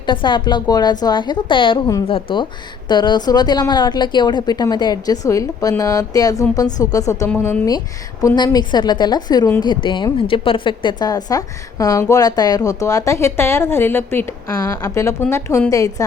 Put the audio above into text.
असा आपला गोळा जो आहे तो तयार होऊन जातो. तर सुरुवातीला मला वाटलं की एवढ्या पिठामध्ये ॲडजस्ट होईल, पण ते अजून पण सुकच होतं, म्हणून मी पुन्हा मिक्सरला त्याला फिरून घेते, म्हणजे परफेक्ट त्याचा असा गोळा तयार होतो. आता हे तयार झालेलं पीठ आपल्याला पुन्हा ठेवून द्यायचं.